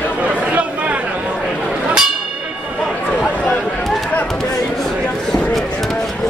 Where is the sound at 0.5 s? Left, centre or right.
Right.